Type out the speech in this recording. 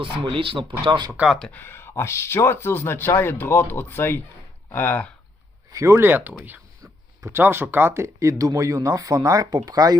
Символічно почав шукати. А що це означає дрот оцей фіолетовий? Почав шукати і думаю, на фонар попхаю.